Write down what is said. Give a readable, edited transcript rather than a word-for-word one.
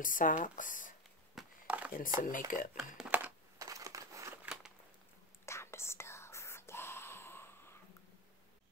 Socks and some makeup. Time to stuff. Yeah.